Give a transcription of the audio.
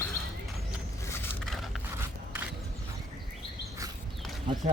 আচ্ছা।